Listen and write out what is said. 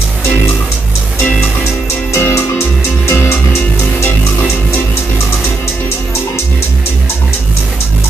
(no speech)